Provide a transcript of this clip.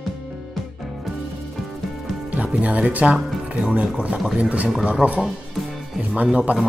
La piña derecha reúne el cortacorrientes en color rojo, el mando para